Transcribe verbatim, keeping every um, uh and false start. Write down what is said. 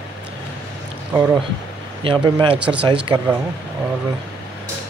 और यहाँ पे मैं एक्सरसाइज कर रहा हूँ और।